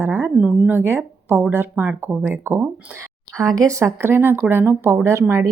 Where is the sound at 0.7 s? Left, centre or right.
Right.